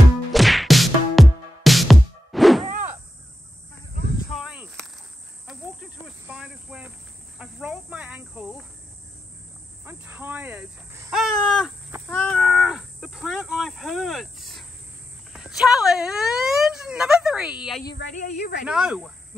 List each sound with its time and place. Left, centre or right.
0.3 s music: centre
4.3 s snake: centre
5.5 s cricket: centre
9.8 s a sound: centre
15.3 s fowl: centre
18.1 s a sound: left
18.7 s snake: centre